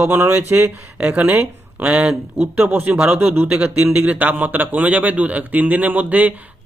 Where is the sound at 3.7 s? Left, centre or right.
Right.